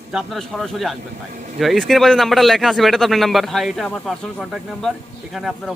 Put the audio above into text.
যে আপনারা সরাসরি আসবেন ভাই। জি ভাই, স্ক্রিনে পাশে নাম্বারটা লেখা আছে ভাই, এটা তো আপনার নাম্বার? হ্যাঁ, এটা আমার personal contact number, এখানে আপনারা।